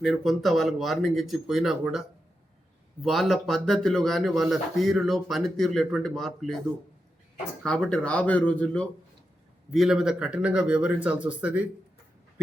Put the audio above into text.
నేను కొంత వాళ్ళకు వార్నింగ్ ఇచ్చి పోయినా కూడా వాళ్ళ పద్ధతిలో కానీ వాళ్ళ తీరులో పనితీరులో ఎటువంటి మార్పు లేదు. కాబట్టి రాబోయే రోజుల్లో వీళ్ళ మీద కఠినంగా వ్యవహరించాల్సి వస్తుంది.